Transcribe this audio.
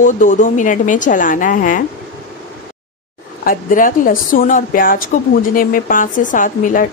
2-2 minute में चलाना है। अदरक, लहसुन और प्याज को भूनने में 5 से 7